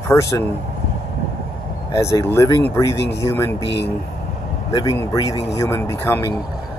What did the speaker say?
Person as a living, breathing human being, living, breathing human becoming.